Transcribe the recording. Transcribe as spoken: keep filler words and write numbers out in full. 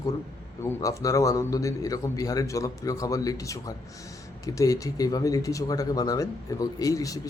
করুন এবং আপনারাও আনন্দ নিন এরকম বিহারের জনপ্রিয় খাবার লিট্টি চোখার। কিন্তু এই ঠিক এইভাবে লিট্টি চোখাটাকে বানাবেন এবং এই রেসিপি।